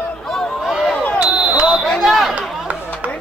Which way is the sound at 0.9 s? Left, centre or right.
Centre.